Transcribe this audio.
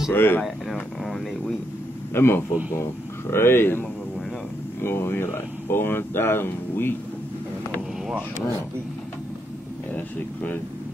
Crazy. Like on that week. That motherfucker going crazy. That motherfucker went up. Oh, yeah, like 400,000 a week. Yeah, that motherfucker walked. Yeah, that shit crazy.